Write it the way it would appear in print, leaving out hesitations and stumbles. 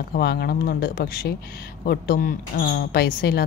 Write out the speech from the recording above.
വാങ്ങണം എന്നുണ്ട്, പക്ഷേ ഒട്ടും പൈസ ഇല്ലാത്ത.